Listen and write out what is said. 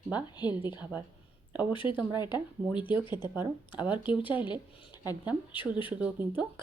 বা হেলদি খাবার। অবশ্যই তোমরা এটা মুড়ি দিয়েও খেতে পারো, আবার কেউ চাইলে একদম শুধু শুধুও কিন্তু।